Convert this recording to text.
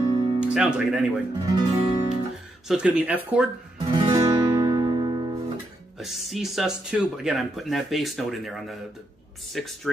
Sounds like it anyway. So it's going to be an F chord, a C sus2, but again, I'm putting that bass note in there on the sixth string.